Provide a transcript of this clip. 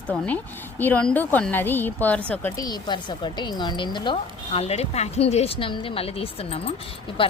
తోనే ఈ రెండు కొన్నది. ఈ పర్స్ ఒకటి, ఈ పర్స్ ఒకటి. ఇంకోండి, ఇందులో ఆల్రెడీ ప్యాకింగ్ చేసినది మళ్ళీ తీస్తున్నాము. ఈ పర్స్.